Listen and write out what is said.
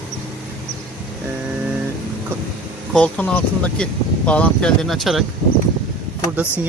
Koltuğun altındaki bağlantı yerlerini açarak burada sinyal